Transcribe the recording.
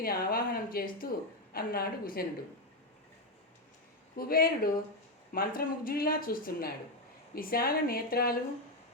ఆవాహనం చేస్తూ అన్నాడు ఉశనుడు. కుబేరుడు మంత్రముగ్ధుడిలా చూస్తున్నాడు. విశాల నేత్రాలు.